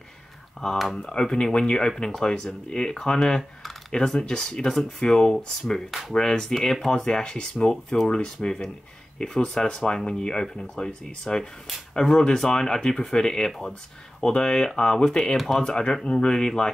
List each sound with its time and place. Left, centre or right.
0.9 s speech: centre
5.9 s speech: centre
6.1 s speech: centre
11.2 s speech: centre
15.3 s speech: centre
15.6 s speech: centre